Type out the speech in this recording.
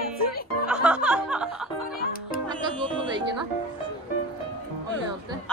아까 그것보다 이게 나? 언니 어때?